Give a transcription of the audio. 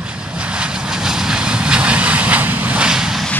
(no speech)